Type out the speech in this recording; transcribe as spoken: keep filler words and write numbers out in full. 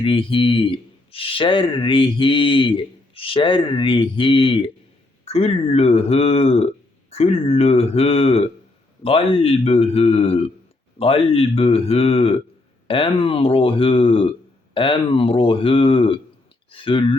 Şerrihi, şerrihi, küllühü, küllühü, kalbühü, kalbühü, emruhu, emruhu.